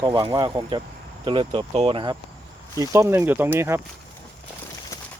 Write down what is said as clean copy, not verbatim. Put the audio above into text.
ก็หวังว่าคงจะเจริญเติบโตนะครับ อีกต้นหนึ่งอยู่ตรงนี้ครับ